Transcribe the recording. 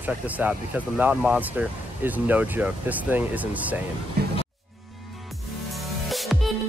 Check this out, because the Mountain Monster is no joke. This thing is insane.